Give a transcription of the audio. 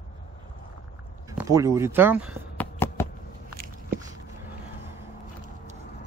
Полиуретан.